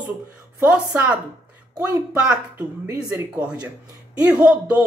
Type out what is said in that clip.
forçado, com impacto, misericórdia, e rodou.